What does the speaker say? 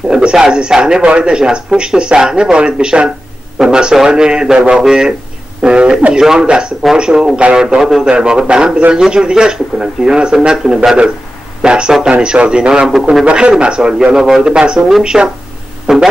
مثلا از این صحنه وارد نشن، از پشت صحنه وارد بشن و مسائل در واقع ایران دست پاش و اون قرارداد رو در واقع به هم بزنن، یه جور دیگهش بکنن که ایران اصلا نتونه بعد از 10 سال غنی‌سازی اینا هم بکنه و خیلی مسائل. حالا وارد بحث نمی‌شم.